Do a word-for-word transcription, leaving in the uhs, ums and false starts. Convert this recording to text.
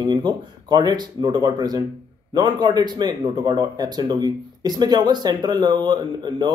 इनको। Chordates notochord present, non chordates में notochord absent होगी। इसमें क्या होगा, central nerve nerve.